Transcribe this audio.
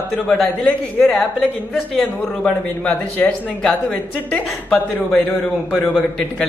10 രൂപ ഇടാം. ഇതിലേക്ക് ഈ ഒരു ആപ്പിലേക്ക് ഇൻവെസ്റ്റ് ചെയ്യാൻ 100 രൂപയാണ് മിനിമം. അതിനുശേഷം നിങ്ങൾക്ക് അത് വെച്ചിട്ട് 10 രൂപ, 20 രൂപ, 30 രൂപ ഇട്ടിട്ട്.